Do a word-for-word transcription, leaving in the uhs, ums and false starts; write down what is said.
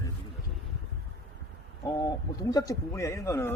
해주는 거죠. 어, 뭐 동작적 부분이나 이런 거는.